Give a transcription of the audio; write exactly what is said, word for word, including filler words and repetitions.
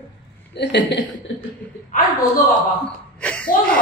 아니, 너도 봐봐. 뭐.